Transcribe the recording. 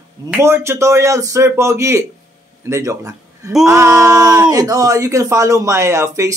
More tutorials, Sir Pogi! Hindi, joke lang. Boo! And you can follow my Facebook.